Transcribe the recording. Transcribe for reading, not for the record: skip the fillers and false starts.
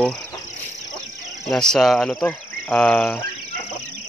Nasa ano to?